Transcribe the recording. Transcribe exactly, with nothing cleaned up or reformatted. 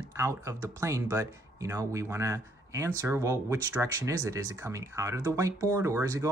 Out of the plane, but you know, we wanna answer, well, which direction is it? Is it coming out of the whiteboard or is it going